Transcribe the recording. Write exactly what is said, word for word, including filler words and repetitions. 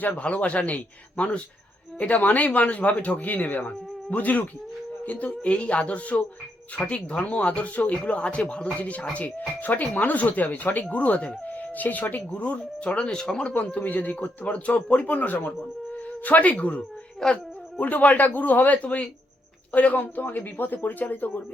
আর ভালোবাসা নেই। মানুষ এটা মানেই মানুষ ভাবে ঠকিয়ে নেবে আমাকে, বুঝলু কি? কিন্তু এই আদর্শ, সঠিক ধর্ম আদর্শ এগুলো আছে, ভালো জিনিস আছে। সঠিক মানুষ হতে হবে, সঠিক গুরু হতে হবে। সেই সঠিক গুরুর চরণে সমর্পণ তুমি যদি করতে পারো, পরিপূর্ণ সমর্পণ, সঠিক গুরু। এবার উল্টো পাল্টা গুরু হবে, তুমি ওই রকম তোমাকে বিপথে পরিচালিত করবে।